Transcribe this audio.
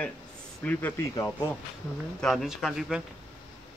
S'lype pika, po? Te a din që kanë lype?